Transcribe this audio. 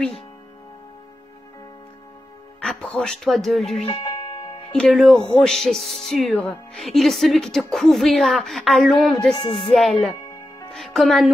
Approche-toi de lui. Il est le rocher sûr. Il est celui qui te couvrira à l'ombre de ses ailes. Comme un